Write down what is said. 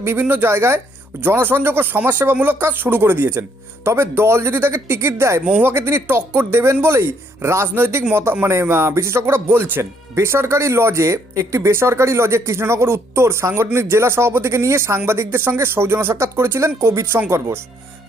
বিভিন্ন জায়গায় জনসংযোগ ও সমাজসেবামূলক কাজ শুরু করে দিয়েছেন। তবে দল যদি তাকে টিকিট দেয়, মহুয়াকে তিনি টক্কর দেবেন বলেই রাজনৈতিক বিশেষজ্ঞরা বলছেন। একটি বেসরকারি লজে কৃষ্ণনগর উত্তর সাংগঠনিক জেলা সভাপতিকে নিয়ে সাংবাদিকদের সঙ্গে সৌজন্য সাক্ষাৎ করেছিলেন কবির শঙ্কর বোস।